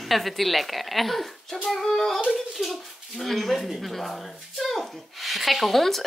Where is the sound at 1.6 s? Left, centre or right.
Centre.